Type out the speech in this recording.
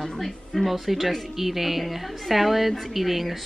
Mostly just eating salads, eating